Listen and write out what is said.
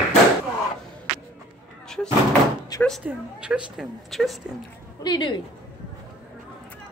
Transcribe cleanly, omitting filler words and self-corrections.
Tristan, Tristan, Tristan, Tristan. What are you doing?